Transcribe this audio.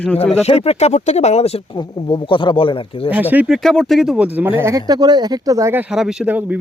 চলে যাচ্ছে। সেই প্রেক্ষাপট থেকে বাংলাদেশের কথাটা বলেন আর কি। হ্যাঁ, সেই প্রেক্ষাপট থেকেই তো বলতেছি, মানে এক একটা করে এক একটা জায়গায় সারা বিশ্বে দেখো।